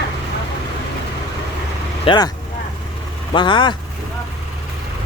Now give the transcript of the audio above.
เดี๋ยวล่ะ มาหา